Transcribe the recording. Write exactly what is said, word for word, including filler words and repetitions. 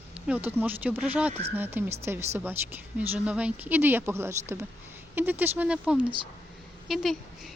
І отут можуть ображати, знаєте, місцеві собачки. Він же новенький. Іди, я поглажу тебе. Іди, ти ж мене помниш. Іди.